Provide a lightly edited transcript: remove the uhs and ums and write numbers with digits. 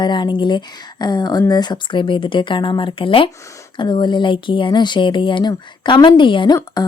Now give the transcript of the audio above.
ആണെങ്കിൽ ഒന്ന് സബ്സ്ക്രൈബ് ചെയ്തിട്ട് കാണാൻ മറക്കല്ലേ. അതുപോലെ ലൈക്ക് ചെയ്യാനും ഷെയർ ചെയ്യാനും കമൻറ്റ് ചെയ്യാനും.